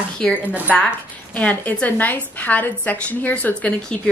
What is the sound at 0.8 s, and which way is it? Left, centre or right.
A woman's voice, centre.